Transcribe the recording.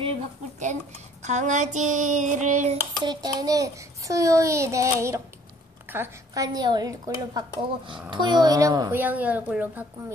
바꿀 땐 강아지를 쓸 때는 수요일에 이렇게 강아지 얼굴로 바꾸고 토요일은 고양이 얼굴로 바꿉니다.